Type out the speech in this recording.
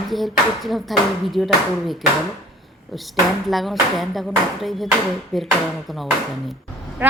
যে হেল্প করছিলাম, তাহলে ভিডিওটা করবে কে বলো? ওই স্ট্যান্ড লাগানো, স্ট্যান্ড এখন এতটাই ভেতরে, বের করার মতন অবস্থা নেই।